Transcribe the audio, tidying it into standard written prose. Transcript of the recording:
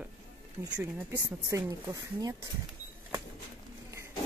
Ничего не написано, ценников нет.